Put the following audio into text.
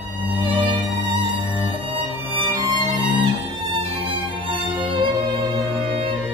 (no speech)